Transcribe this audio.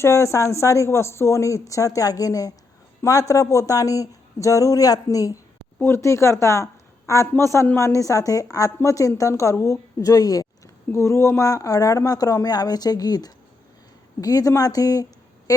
સાંસારિક વસ્તુઓની ઈચ્છા ત્યાગીને માત્ર પોતાની જરૂરિયાતની પૂર્તિ કરતા આત્મસન્માનની સાથે આત્મચિંતન કરવું જોઈએ. ગુરુઓમાં 18મા ક્રમે આવે છે ગીધ. ગીધમાંથી.